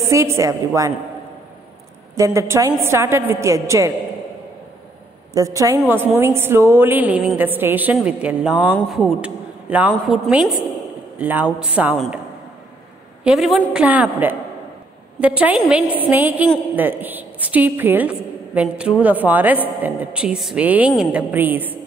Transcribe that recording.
Seats, everyone. Then the train started with a jerk. The train was moving slowly, leaving the station with a long hoot. Long hoot means loud sound. Everyone clapped. The train went snaking the steep hills, went through the forest, then the trees swaying in the breeze.